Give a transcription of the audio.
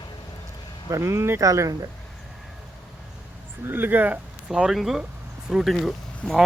ఇవన్నీ కాలేనండి. ఫుల్గా ఫ్లవరింగు, ఫ్రూటింగు.